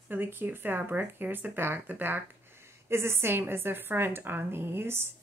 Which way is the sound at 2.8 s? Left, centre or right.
Right.